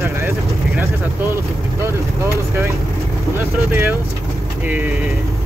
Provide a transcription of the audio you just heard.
Agradece porque gracias a todos los suscriptores y todos los que ven nuestros videos,